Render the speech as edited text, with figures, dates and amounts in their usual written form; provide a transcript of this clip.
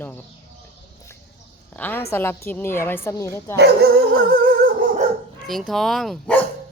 น้อง สำหรับคลิปนี้เอาไว้ส่ำนี้นะจ้า สิงห์ทอง